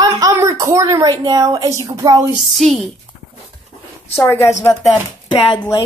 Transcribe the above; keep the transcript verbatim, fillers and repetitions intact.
I'm, I'm recording right now, as you can probably see. Sorry guys about that bad language.